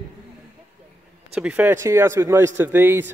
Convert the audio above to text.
To be fair to you, as with most of these,